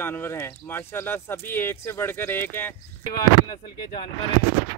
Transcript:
जानवर हैं माशाल्लाह, सभी एक से बढ़कर एक हैं, नस्ल के जानवर हैं।